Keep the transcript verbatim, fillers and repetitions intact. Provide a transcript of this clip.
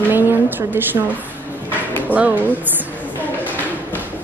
Romanian traditional clothes.